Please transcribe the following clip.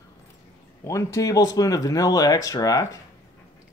1 tablespoon of vanilla extract.